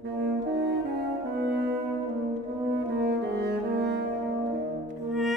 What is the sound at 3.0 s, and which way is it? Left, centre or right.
Music, right.